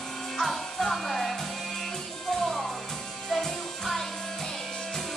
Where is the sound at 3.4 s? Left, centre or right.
Centre.